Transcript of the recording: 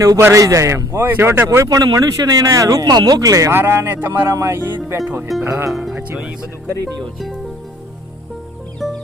ઊભા રહી જાય એમ. છેવટે કોઈ પણ મનુષ્યને એના રૂપમાં મોકલે એમ. મારા અને તમારામાં ઈ જ બેઠો છે. તો હા, સાચી વાત. એ બધું કરી રહ્યો છે.